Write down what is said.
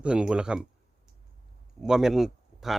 ผึ้งพู้นล่ะครับ บ่แม่นถาด